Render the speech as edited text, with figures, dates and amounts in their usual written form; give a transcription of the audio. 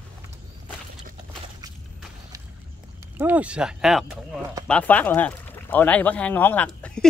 Ôi trời, thấy không? Bá phát luôn ha. Ôi nãy thì bắt hang ngon thật.